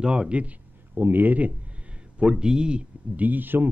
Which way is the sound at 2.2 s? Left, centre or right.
Right.